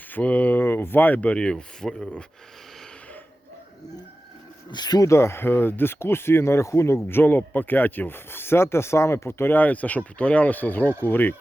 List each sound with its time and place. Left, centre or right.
0.1 s speech: left
4.7 s speech: left
5.0 s speech: left